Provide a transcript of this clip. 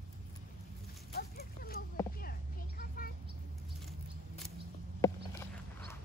We'll pick some over here, okay, Kasan?